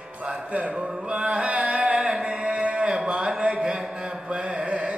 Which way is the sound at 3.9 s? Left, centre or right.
Right.